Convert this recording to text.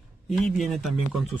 Y viene también con sus